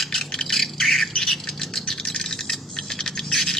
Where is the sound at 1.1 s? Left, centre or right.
Centre.